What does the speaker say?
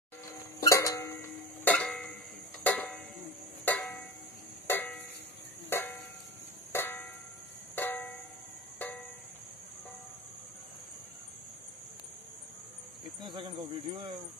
कितने सेकंड का वीडियो है वो?